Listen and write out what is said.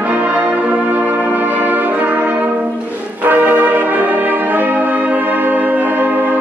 (no speech)